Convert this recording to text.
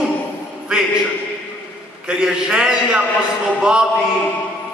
Večen, ker je želja po svobodi.